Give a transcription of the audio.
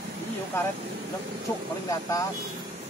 Iyo, karet ini bilang pucuk paling di atas.